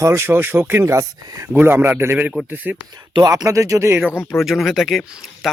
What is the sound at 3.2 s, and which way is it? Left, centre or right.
Speech, right.